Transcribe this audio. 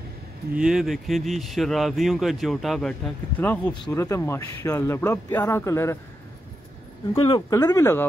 ये देखें जी, शराजियों का जोटा बैठा, कितना खूबसूरत है माशाअल्लाह, बड़ा प्यारा कलर है। इनको कलर भी लगा।